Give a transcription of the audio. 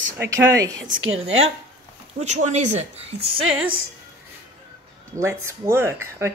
Okay, let's get it out. Which one is it? It says, let's work.